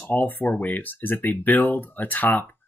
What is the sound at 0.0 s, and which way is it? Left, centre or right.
Speech, left.